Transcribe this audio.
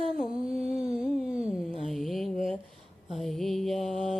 ஐவர் ஐயா.